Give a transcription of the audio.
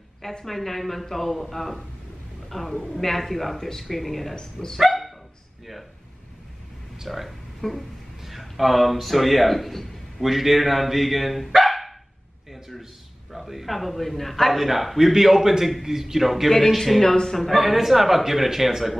That's my 9-month-old Matthew out there screaming at us. We're sorry, folks. Yeah. Sorry. So yeah, would you date a non-vegan? Answer's probably Probably not. Probably not. We'd be open to, you know, giving a chance. Getting to know somebody. And it's not about giving a chance. Like,